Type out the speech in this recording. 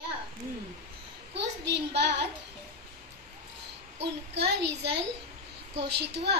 कुछ दिन बाद उनका रिजल्ट घोषित हुआ।